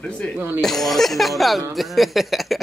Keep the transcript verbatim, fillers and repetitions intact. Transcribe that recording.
That's it. We don't need no auto-tune all the time, man.